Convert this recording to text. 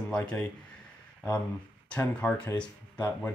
Like a 10 card case that would